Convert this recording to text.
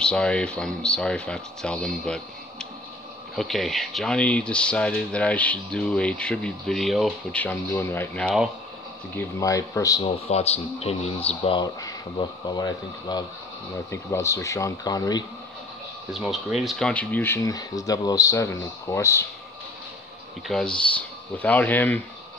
Sorry if I have to tell them, but okay, Johnny decided that I should do a tribute video, which I'm doing right now, to give my personal thoughts and opinions about what I think about Sir Sean Connery. His most greatest contribution is 007, of course, because without him,